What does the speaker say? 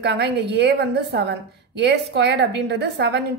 இருக்காங்க. இங்கே ஏ வந்து 7, ஏ ஸ்கொயர்ட் அப்படின்றது 7.